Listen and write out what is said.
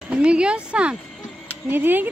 Ümmü Gölsen, nereye?